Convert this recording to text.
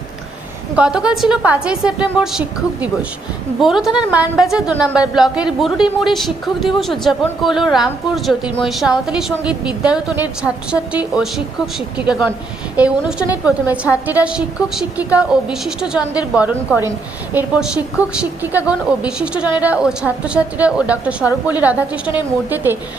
গতকাল ছিল 5ই সেপ্টেম্বর শিক্ষক দিবস। বড় থানার মানবাজার 2 নম্বর ব্লকের বুরুডি মোড়ে শিক্ষক দিবস উদযাপন করল রামপুর জ্যোতির্ময়ী সাঁওতালি সঙ্গীত বিদ্যায়তনের ছাত্রছাত্রী ও শিক্ষক শিক্ষিকাগণ। এই অনুষ্ঠানের প্রথমে ছাত্রীরা শিক্ষক শিক্ষিকা ও বিশিষ্টজনদের বরণ করেন। এরপর শিক্ষক শিক্ষিকাগণ ও বিশিষ্টজনেরা ও ছাত্রছাত্রীরা ও ডক্টর সর্বপল্লী রাধাকৃষ্ণনের মূর্তিতে।